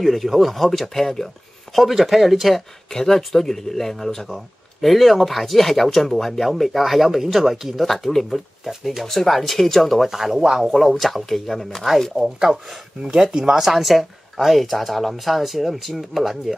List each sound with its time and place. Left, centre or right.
0.0 s speech: centre
1.8 s speech: centre
2.9 s speech: centre
10.0 s speech: centre
12.2 s speech: centre